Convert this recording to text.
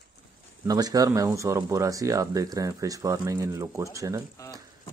नमस्कार, मैं हूं सौरभ बोरासी। आप देख रहे हैं fish farming in low cost channel.